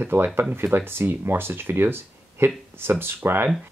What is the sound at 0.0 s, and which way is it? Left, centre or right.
Speech, right.